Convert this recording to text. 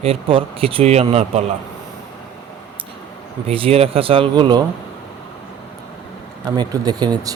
এরপর খিচুড়ি রান্নার পালা। ভিজিয়ে রাখা চালগুলো আমি একটু দেখে নিচ্ছি।